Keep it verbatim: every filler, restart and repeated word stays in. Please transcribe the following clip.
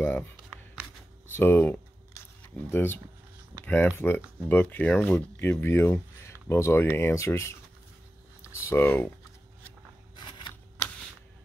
So this pamphlet book here will give you most all your answers. So.